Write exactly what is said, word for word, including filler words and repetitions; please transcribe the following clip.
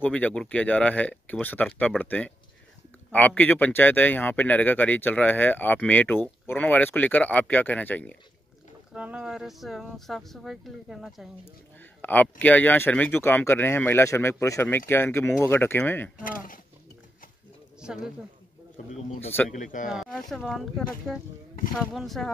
को भी जागरूक किया जा रहा है कि वो सतर्कता बरतें। आपकी जो पंचायत है यहाँ पे नरेगा कार्य चल रहा है, आप मेट हो, कोरोना वायरस को लेकर आप क्या कहना चाहेंगे? कोरोना वायरस से हम साफ सफाई के लिए कहना चाहेंगे। आप क्या यहाँ श्रमिक जो काम कर रहे हैं, महिला श्रमिक, पुरुष श्रमिक, क्या इनके मुंह वगैरह ढके हुए हैं? हाँ, सभी को सभी को मुंह ढकने के लिए कहा है। ऐसे बांध के रखे, साबुन से।